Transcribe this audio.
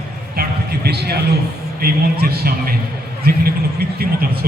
তার থেকে বেশি আলো এই মঞ্চের সামনে, যেখানে কোনো কৃত্রিমতার।